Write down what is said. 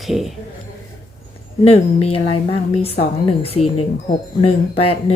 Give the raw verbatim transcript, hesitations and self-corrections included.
เค หนึ่งมีอะไรบ้าง มี สอง หนึ่ง สี่ หนึ่ง หก หนึ่ง แปด